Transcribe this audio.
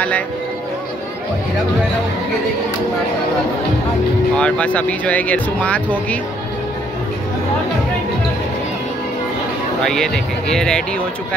है। और बस अभी जो है ये रसूमात होगी। और ये देखें ये रेडी हो चुका।